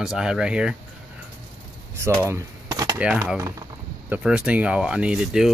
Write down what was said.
Ones I have right here. So yeah, the first thing I need to do